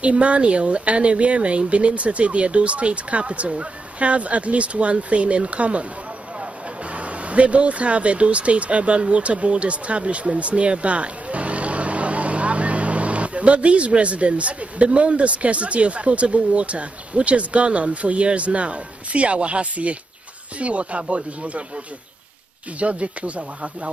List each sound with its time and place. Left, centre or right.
0.0 s speech: right